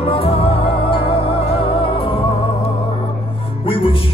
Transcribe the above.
We wish.